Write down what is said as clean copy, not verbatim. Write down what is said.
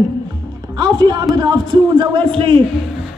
Auf die Rampe drauf zu unser Wesley.